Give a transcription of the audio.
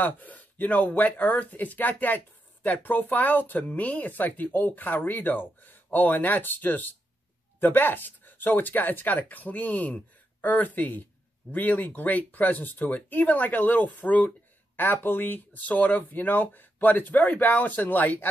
you know, wet earth. It's got that profile. To me, it's like the old Carrido. Oh, and that's just the best. So it's got a clean, earthy, really great presence to it. Even like a little fruit, appley sort of, you know, but it's very balanced and light.